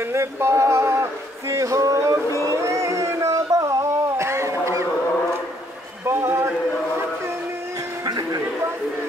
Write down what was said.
पास हो बीना बाई, बात इतनी।